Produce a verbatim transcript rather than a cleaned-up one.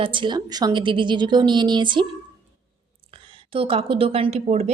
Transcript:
যাচ্ছিলাম, সঙ্গে দিদি জিজুকেও নিয়ে নিয়েছি। তো কাকুর দোকানটি পড়বে।